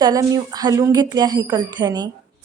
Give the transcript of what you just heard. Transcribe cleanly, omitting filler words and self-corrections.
त्याला मी हलवून घेतले आहे कलथ्याने.